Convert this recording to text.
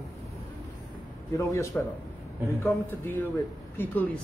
You know, we are spread out. We come to deal with people these